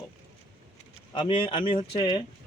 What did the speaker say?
আমি হচ্ছে।